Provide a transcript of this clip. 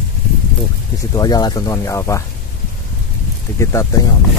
Tuh, di situ aja lah teman-teman, nggak apa. Jadi kita tengok.